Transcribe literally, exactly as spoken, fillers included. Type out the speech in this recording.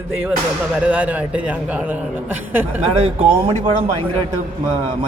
ദൈവം തന്ന വരദാനമായിട്ട് ഞാൻ കാണുകയാണ്. മാഡം, കോമഡി പടം ഭയങ്കരമായിട്ട്.